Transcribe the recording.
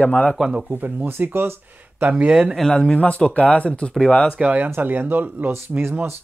Llamada cuando ocupen músicos. También en las mismas tocadas, en tus privadas que vayan saliendo, los mismos.